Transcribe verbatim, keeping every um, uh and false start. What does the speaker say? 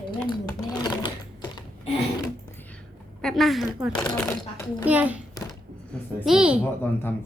แว่นหมุนไม่ได้เลย แป๊บหน้าหาก่อน เราเป็นปลากู เนี่ย ก็ใส่ นี่ เฉพาะตอนทำ